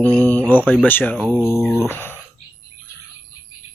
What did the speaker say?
Kung okay ba siya o.